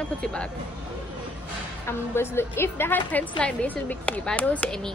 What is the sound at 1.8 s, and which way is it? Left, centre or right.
A woman's voice, centre.